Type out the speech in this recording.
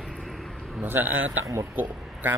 Nó sẽ tặng một cộ cam.